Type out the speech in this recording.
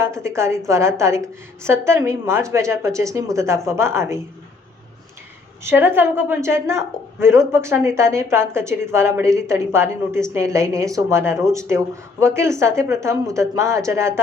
પ્રાંત અધિકારી દ્વારા તારીખ 17મી માર્ચ 2025ની મુદત આપવામાં આવી. શહેરા તાલુકા પંચાયતના વિરોધ પક્ષના નેતાને પ્રાંત કચેરી દ્વારા મળેલી તડીપારની નોટિસને લઈને સોમવારના રોજ તેઓ વકીલ સાથે પ્રથમ મુદતમાં હાજર હતા.